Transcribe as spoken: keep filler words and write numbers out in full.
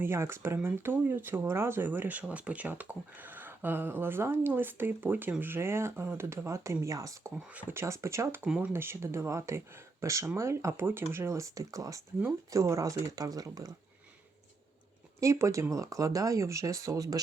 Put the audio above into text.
Я експериментую, цього разу я вирішила спочатку лазаньї листи, потім вже додавати м'яско. Хоча спочатку можна ще додавати бешамель, а потім вже листи класти. Ну, цього разу я так зробила. І потім викладаю вже соус бешамель.